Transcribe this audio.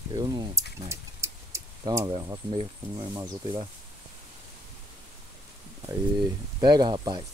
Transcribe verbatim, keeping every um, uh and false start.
Eu não. Mas. Então, velho, vai comer, comer umas outras aí lá. Aí, pega, rapaz.